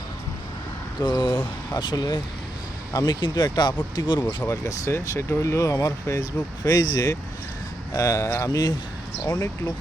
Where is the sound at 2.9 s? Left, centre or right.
Left.